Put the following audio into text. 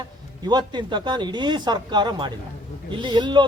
ಇವತ್ತಿನ ತನಕ ಇಡೀ ಸರ್ಕಾರ ಮಾಡಿಲ್ಲ. ಇಲ್ಲಿ ಎಲ್ಲೋ.